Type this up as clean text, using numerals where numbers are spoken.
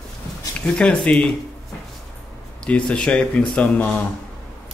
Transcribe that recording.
You can see this shape in some.